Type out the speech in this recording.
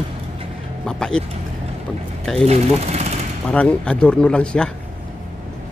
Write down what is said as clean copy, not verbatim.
Mapait pag kainin mo. Parang adorno lang siya.